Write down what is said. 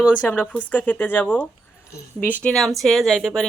বলছে আমরা ফুচকা খেতে যাব, বৃষ্টি নামছে, যাইতে পারি।